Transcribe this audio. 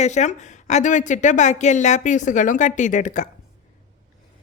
ശേഷം അത് വെച്ചിട്ട് ബാക്കി എല്ലാ പീസുകളും കട്ട് ചെയ്തെടുക്കാം.